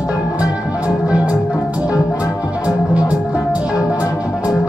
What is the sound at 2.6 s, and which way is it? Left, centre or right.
Music, centre.